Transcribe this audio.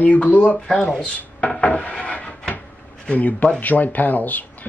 When you glue up panels, when you butt joint panels,